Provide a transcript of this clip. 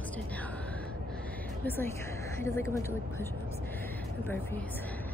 Exhausted now. It was like, I did like a bunch of like push-ups and burpees.